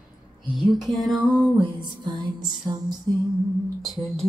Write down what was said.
You can always find something to do.